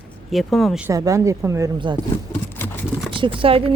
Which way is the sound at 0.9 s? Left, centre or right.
Centre.